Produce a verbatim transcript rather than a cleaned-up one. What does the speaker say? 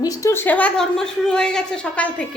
মিষ্টুর সেবা ধর্ম শুরু হয়ে গেছে সকাল থেকে।